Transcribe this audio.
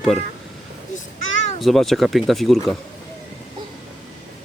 Super. Zobaczcie, jaka piękna figurka.